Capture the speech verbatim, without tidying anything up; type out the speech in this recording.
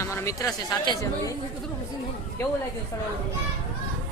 અમારો મિત્ર છે, સાથે છે અમે. કેવું લાગ્યું ચડવાનું?